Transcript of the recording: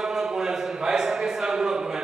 સહગુણક ગુણેલ છે, y સાથે સહગુણક ગુણેલ.